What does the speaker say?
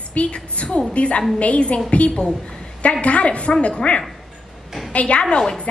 Speak to these amazing people that got it from the ground. And y'all know exactly.